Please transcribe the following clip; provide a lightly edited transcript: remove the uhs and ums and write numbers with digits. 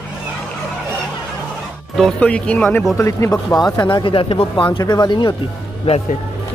दोस्तों यकीन माने बोतल इतनी बकवास है ना कि जैसे वो 5 रुपये वाली नहीं होती वैसे।